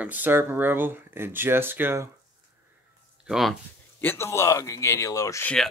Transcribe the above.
I'm Serpent Rebel and Jesco. Come on, get the vlog again, you little shit.